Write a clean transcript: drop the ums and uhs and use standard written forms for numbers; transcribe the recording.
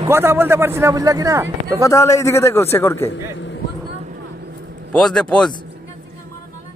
কথা বলতে পারছি না, বুঝলা কি না? তো কথা হলো এইদিকে দেখো শেখরকে, পোজ দে পোজ।